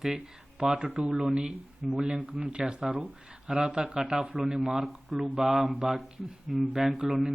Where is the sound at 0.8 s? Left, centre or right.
Right.